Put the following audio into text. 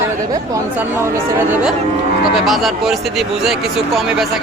ছেড়ে দেবে, 55 হলে ছেড়ে দেবে। তবে বাজার পরিস্থিতি বুঝে কিছু কমে বেচা।